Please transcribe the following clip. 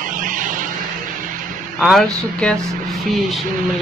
I also catch fish in my